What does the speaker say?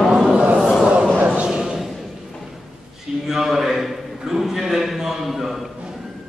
Signore, luce del mondo,